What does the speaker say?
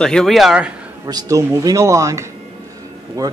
So here we are. We're still moving along. Work.